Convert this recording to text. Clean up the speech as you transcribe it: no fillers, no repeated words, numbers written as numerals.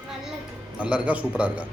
நல்லா இருக்கா? சூப்பராக இருக்கா?